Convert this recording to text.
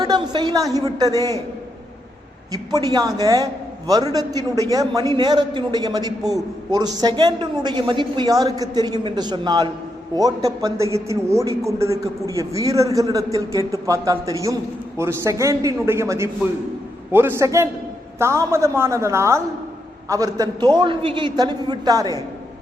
வருடம் ஃபெயில் ஆகிவிட்டதே. இப்படியாக வருடத்தினுடைய மணி நேரத்தினுடைய மதிப்பு, ஒரு செகண்டினுடைய மதிப்பு யாருக்கு தெரியும் என்று சொன்னால், ஓட்டப்பந்தயத்தில் ஓடிக்கொண்டிருக்கக்கூடிய வீரர்களிடத்தில் கேட்டு பார்த்தால் தெரியும் ஒரு செகண்டினுடைய மதிப்பு. ஒரு செகண்ட் தாமதமானதனால் அவர் தன் தோல்வியை தழுவி விட்டாரே.